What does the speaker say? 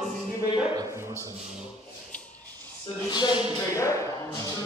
Incubator. So this is the incubator.